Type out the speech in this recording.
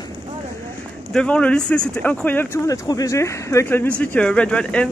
Devant le lycée, c'était incroyable, tout le monde est trop BG avec la musique Red Red Hand.